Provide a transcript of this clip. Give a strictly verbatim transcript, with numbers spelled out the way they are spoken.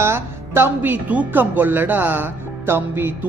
தம்பி தூக்கம் கொள்ளடா தம்பி.